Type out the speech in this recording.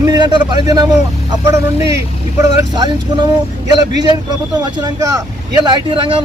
8 గంటల పనిదినము అప్పటి నుండి ఇప్పటి వరకు సాధించుకున్నాము. ఇలా బీజేపీ ప్రభుత్వం వచ్చినాక ఇలా IT రంగంలో.